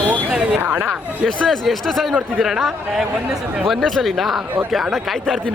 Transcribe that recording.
ಅಣ್ಣ, ಎಷ್ಟು ಎಷ್ಟು ಸಲ ನೋಡ್ತಿದ್ದೀರ ಅಣ್ಣ? ಒಂದೇ ಸಲಿನಾ? ಓಕೆ ಅಣ್ಣ, ಕಾಯ್ತಾ ಇರ್ತೀನಿ.